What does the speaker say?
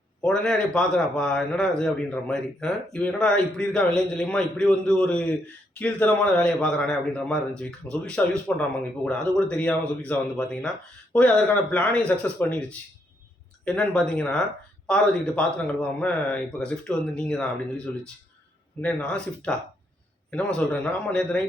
உடனே அப்படியே பார்க்குறாப்பா, என்னடா இது அப்படின்ற மாதிரி. இவன் என்னடா இப்படி இருக்கான் வெள்ளையும் சொல்லியுமா, இப்படி வந்து ஒரு கீழ்த்தரமான வேலையை பார்க்குறானே அப்படின்ற மாதிரி இருந்துச்சு விக்ரம். சுபிக்ஷா யூஸ் பண்ணுறாங்க இப்போ கூட, அது கூட தெரியாமல் சுபிக்ஷா வந்து பார்த்தீங்கன்னா போய் அதற்கான பிளானையும் சக்ஸஸ் பண்ணிருச்சு. என்னன்னு பார்த்தீங்கன்னா, பார்வதி கிட்ட பாத்திரம் கழுவாமல் இப்போ ஷிஃப்ட் வந்து நீங்கள் தான் அப்படின்னு சொல்லிச்சு. உடனே நான் ஷிஃப்ட்டா, என்னம்மா சொல்கிறேன்? ஆமாம், நேற்று நைட்.